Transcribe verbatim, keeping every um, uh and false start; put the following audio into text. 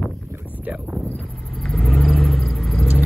It was dope.